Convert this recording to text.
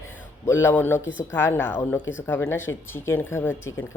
বললাম অন্য কিছু খা না, অন্য কিছু খাবে না, সে চিকেন খাবে, চিকেন খাবে।